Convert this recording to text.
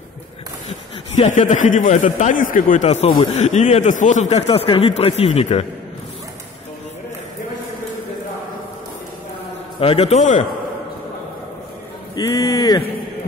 Я так и не понимаю, это танец какой-то особый или это способ как-то оскорбить противника? Готовы? И...